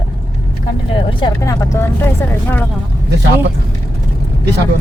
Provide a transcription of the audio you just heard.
കണ്ടില്ലേ, ഒരു ചെറുക്കനാ, 10-18 വയസ്സ് കഴിഞ്ഞുള്ളതാണ്. ഇത് ഷാപ്പ്, ഈ ഷാപ്പ്.